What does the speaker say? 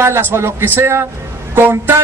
Balas o lo que sea, con tal.